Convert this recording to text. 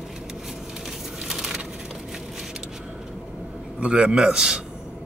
Look at that mess.